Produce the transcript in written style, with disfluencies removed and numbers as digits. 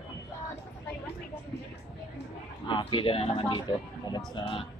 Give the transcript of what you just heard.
Pila na naman dito. Tulad sa